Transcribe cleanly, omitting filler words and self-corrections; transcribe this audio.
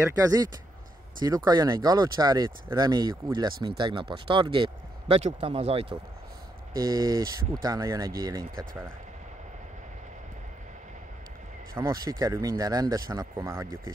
Érkezik, Ciluka, jön egy galocsárét, reméljük, úgy lesz, mint tegnap a startgép. Becsuktam az ajtót, és utána jön egy élénket vele. És ha most sikerül minden rendesen, akkor már hagyjuk is.